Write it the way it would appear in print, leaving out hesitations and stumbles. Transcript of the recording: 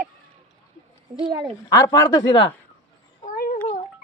আর পারতেছি না।